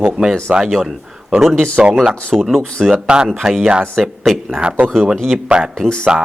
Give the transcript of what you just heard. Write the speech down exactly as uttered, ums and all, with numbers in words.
หก เมษายน รุ่นที่ สอง หลักสูตรลูกเสือต้านภัยยาเสพติดนะครับ ก็คือวันที่ ยี่สิบแปด ถึง